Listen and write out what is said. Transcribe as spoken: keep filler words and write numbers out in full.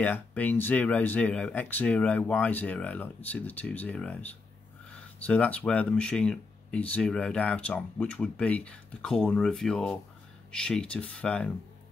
Being zero, zero, X zero, Y zero, like you see the two zeros. So that's where the machine is zeroed out on, which would be the corner of your sheet of foam.